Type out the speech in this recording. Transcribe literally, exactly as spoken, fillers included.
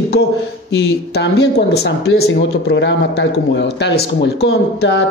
Y también cuando samplees en otro programa tal como, tales como el Kontakt.